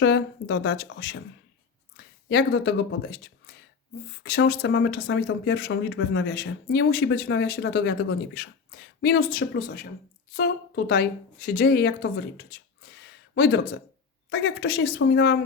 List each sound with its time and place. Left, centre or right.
0.0 s speech: left
2.3 s a woman's voice: left